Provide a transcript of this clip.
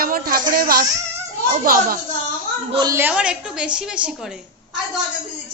আমার ঠাকুরের বাস, ও বাবা বললে আবার একটু বেশি বেশি করে।